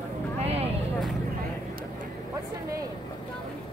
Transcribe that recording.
Hey. What's your name?